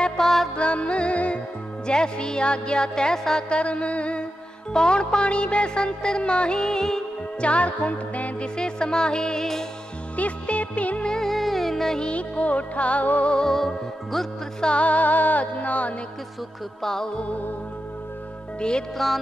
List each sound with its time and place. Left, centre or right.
0.2 s music: centre
0.6 s music: left
1.9 s music: left
4.7 s music: centre
7.3 s music: left
8.5 s music: left
10.1 s music: left
11.2 s music: centre
12.0 s music: left
13.3 s music: centre
13.6 s music: centre
14.6 s music: left
16.8 s music: centre
18.6 s music: centre